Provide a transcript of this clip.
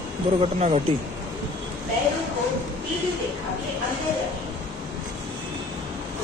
दुर्घटना घटी। पैरों को पीली रेखा के अंदर रखें।